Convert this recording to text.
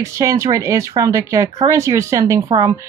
Exchange rate is from the currency you're sending from.